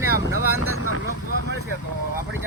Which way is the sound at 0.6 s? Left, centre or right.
Left.